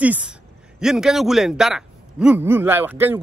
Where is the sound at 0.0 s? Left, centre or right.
Centre.